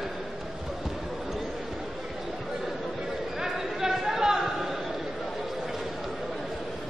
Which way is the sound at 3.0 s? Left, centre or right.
Centre.